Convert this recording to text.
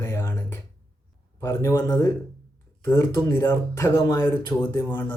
പറഞ്ഞു വന്നത് തീർത്തും നിരർത്ഥകമായൊരു ചോദ്യമാണ്.